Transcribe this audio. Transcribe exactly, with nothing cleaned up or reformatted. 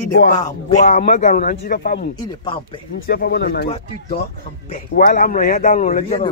Il n'est pas en paix. Vɔa meganɔna ŋutifafa me o. Il n'est pas en paix. Mais Ŋutifafa menɔna anyi. toi, tu dors en paix. Wòa le amlɔ anyi ada alɔ̃ le Rien ne ŋutifafa.